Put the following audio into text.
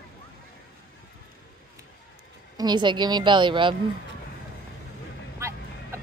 He said, give me belly rub.